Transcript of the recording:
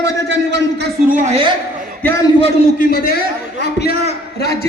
मध्ये ज्या निवडणुका सुरू आहेत, त्या निवडणुकीमध्ये आपल्या राज्य.